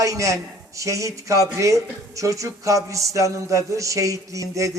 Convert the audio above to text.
Aynen şehit kabri çocuk kabristanındadır, şehitliğindedir.